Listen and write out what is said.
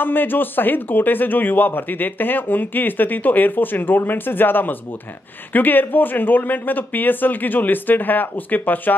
में जो शहीद कोटे से जो युवा भर्ती देखते हैं उनकी स्थिति तो air force enrolment से ज्यादा मजबूत है, क्योंकि air force enrolment में तो पीएसएल की जो लिस्टेड है उसके पश्चात।